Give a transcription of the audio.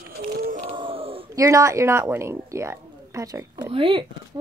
You're not winning yet, Patrick. What?